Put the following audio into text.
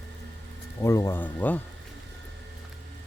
어디로 가는 거야?